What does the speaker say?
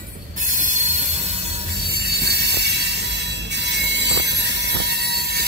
(no speech)